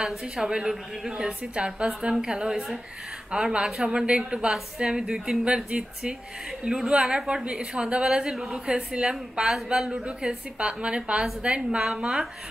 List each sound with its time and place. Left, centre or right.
0.0 s a woman's voice: centre